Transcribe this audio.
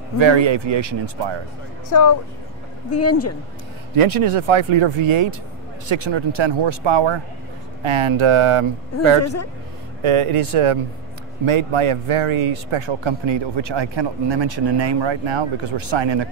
Very aviation inspired. So, the engine. The engine is a 5-liter V8, 610 horsepower, and whose is it? It is made by a very special company of which I cannot mention the name right now because we're signing a